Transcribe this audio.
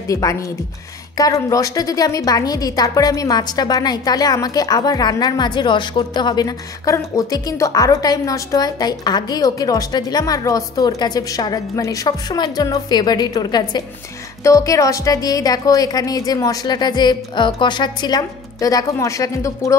বানিয়ে দিই, কারণ রসটা যদি আমি বানিয়ে দিই তারপরে আমি মাছটা বানাই, তাহলে আমাকে আবার রান্নার মাঝে রস করতে হবে না, কারণ ওতে কিন্তু আরও টাইম নষ্ট হয়। তাই আগেই ওকে রসটা দিলাম। আর রস তো ওর কাছে সারা মানে সব সময়ের জন্য ফেভারিট ওর কাছে। তো ওকে রসটা দিয়েই দেখো এখানে যে মশলাটা যে কষাচ্ছিলাম, তো দেখো মশলা কিন্তু পুরো।